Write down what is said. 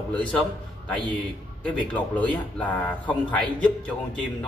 Lưỡi sớm, tại vì cái việc lột lưỡi là không phải giúp cho con chim nó.